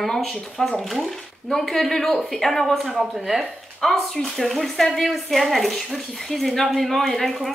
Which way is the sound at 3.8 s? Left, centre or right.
Centre.